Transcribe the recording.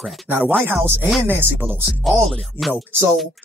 Now, the White House and Nancy Pelosi, all of them, you know, so.